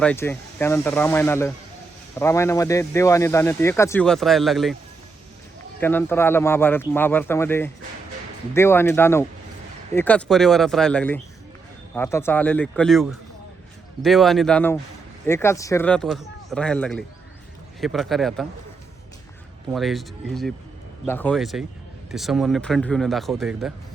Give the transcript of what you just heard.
राहायचे. त्यानंतर रामायण आलं. रामायणामध्ये देव आणि दानव एकाच युगात राहायला लागले. त्यानंतर आलं महाभारत. महाभारतामध्ये देव आणि दानव एकाच परिवारात राहायला लागले. आताचा आलेले कलियुग, देव आणि दानव एकाच शरीरात राहायला लागले. हे प्रकारे आता तुम्हाला हे हे जे दाखवायचं आहे ते समोरने फ्रंट व्ह्यूने दाखवतो एकदा.